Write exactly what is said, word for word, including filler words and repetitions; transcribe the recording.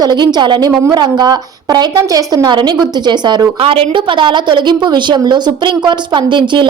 తొలగించాలని ముమ్మరంగా ప్రయత్నం చేస్తున్నారని గుర్తు చేశారు. ఆ రెండు పదాల తొలగింపు విషయంలో సుప్రీంకోర్టు స్పందించి.